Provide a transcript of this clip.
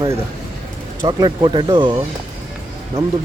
ಚೆನ್ನಾಗಿದೆ. ಚಾಕ್ಲೇಟ್ ಕೋಟೆಡು. ನಮ್ಮದು.